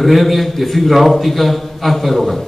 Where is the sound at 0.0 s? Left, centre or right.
Centre.